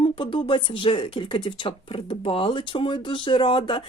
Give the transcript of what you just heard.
Подобається. Вже кілька дівчат придбали, чому я дуже рада.